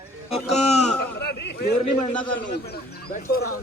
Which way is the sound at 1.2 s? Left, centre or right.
Left.